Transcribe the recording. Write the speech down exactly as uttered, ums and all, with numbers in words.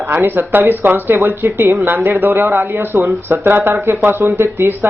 आणि सत्तावीस कॉन्स्टेबलची टीम नांदेड दौऱ्यावर आली असून सतरा तारखेपासून ते तीस.